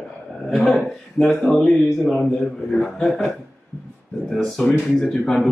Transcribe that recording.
That's the only reason I'm there for you. There are so many things that you can't do.